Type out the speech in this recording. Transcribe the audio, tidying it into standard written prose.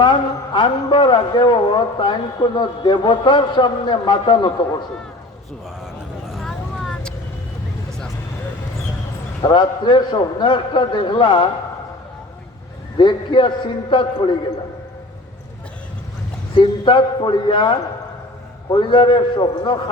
ইমান আনবার আগেও তাইন কোনো দেবতার সামনে মাথা নত করছইন। রাত্রে স্বপ্ন একটা দেখলা, দেখিয়া চিন্তাত পড়ি গেলা। চিন্তাত পড়িয়া কইলা রে, স্বপ্ন।